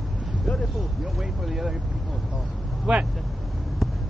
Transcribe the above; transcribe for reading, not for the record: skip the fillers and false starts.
Beautiful. You wait for the other people to call. What?